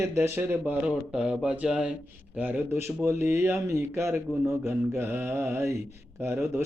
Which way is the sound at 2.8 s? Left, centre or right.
Right.